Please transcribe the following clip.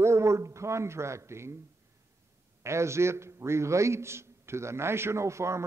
Forward contracting as it relates to the National Farmer.